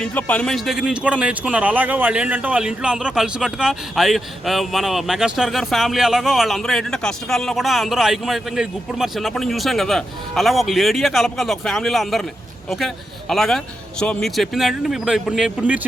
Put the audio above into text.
ఇంట్లో పని మనిషి దగ్గర నుంచి కూడా నేర్చుకున్నారు. అలాగే వాళ్ళు ఏంటంటే వాళ్ళ ఇంట్లో అందరూ కలిసికట్టుగా మన మెగాస్టార్ గారి ఫ్యామిలీ అలాగో వాళ్ళందరూ ఏంటంటే కష్టకాలంలో కూడా అందరూ ఐకమత్యంగా ఈ గుప్పుడు మరి చిన్నప్పటి నుంచి చూసాం కదా. అలాగే ఒక లేడీయే కలపగలదు ఒక ఫ్యామిలీలో అందరినీ. ఓకే, అలాగా. సో మీరు చెప్పింది ఏంటంటే ఇప్పుడు మీరు.